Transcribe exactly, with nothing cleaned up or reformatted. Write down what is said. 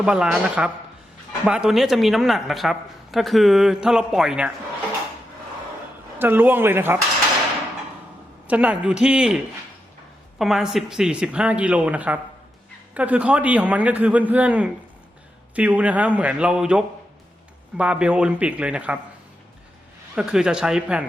Balance นะครับ บาร์ตัวนี้จะมีน้ำหนักนะครับ ก็คือถ้าเราปล่อยเนี่ย จะร่วงเลยนะครับ จะหนักอยู่ที่ประมาณ สิบสี่ถึงสิบห้า กิโลนะครับ ก็คือข้อดีของมันก็คือเพื่อนๆ feel นะฮะเหมือนเรายกบาร์เบลโอลิมปิกเลยนะครับ ก็คือจะใช้แผ่น